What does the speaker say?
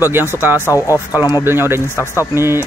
Bagi yang suka show off kalau mobilnya udah start stop nih,